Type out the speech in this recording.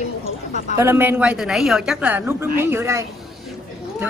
Cameraman quay từ nãy giờ chắc là nuốt nước miếng giữa đây.